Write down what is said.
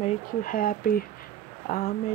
Make you happy. I'll make.